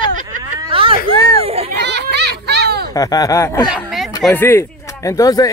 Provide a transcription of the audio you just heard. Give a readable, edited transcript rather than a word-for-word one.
Ah, sí. Pues sí, entonces.